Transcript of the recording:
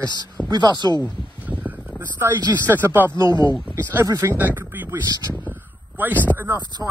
With us all. The stage is set above normal. It's everything that could be wished. Waste enough time.